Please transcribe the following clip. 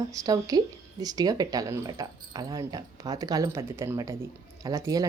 స్టవ్కి దిష్టిగా పెట్టాలన్నమాట. అలా అంట, పాతకాలం పద్ధతి అనమాట అది. అలా తీయాలంటే.